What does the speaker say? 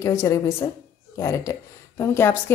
ഒരു ചെറിയ piece carrot. ഇപ്പം ക്യാപ്സിക്കം.